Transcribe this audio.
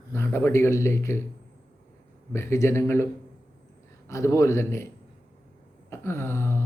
നടപടികളിലേക്ക് ബഹുജനങ്ങളും അതുപോലെ തന്നെ.